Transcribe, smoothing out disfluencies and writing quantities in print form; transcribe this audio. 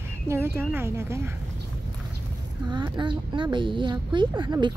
Như cái chỗ này nè cả nhà. Đó, nó bị khuyết, nó bị.